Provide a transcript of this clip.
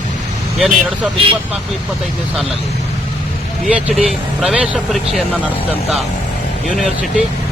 ಏನು 2024-25ನೇ ಸಾಲಿನಲ್ಲಿ PhD ಪ್ರವೇಶ ಪರೀಕ್ಷೆಯನ್ನು ನಡೆಸಿದಂಥ ಯೂನಿವರ್ಸಿಟಿ.